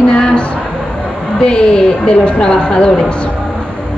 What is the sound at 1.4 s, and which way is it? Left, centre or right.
A woman's voice, left.